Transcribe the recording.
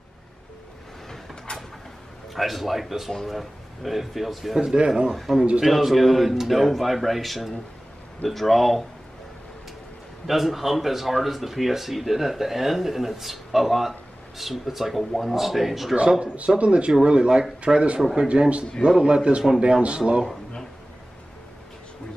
I just like this one, man. It feels good. It's dead, huh? I mean, just absolutely feels good. No dead. Vibration. The draw doesn't hump as hard as the PSE did at the end, and it's a lot. It's like a one-stage draw. Something that you really like. Try this real quick, James. Go to let this one down slow. Squeeze.